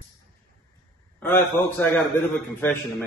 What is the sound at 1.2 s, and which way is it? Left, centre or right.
Speech, centre.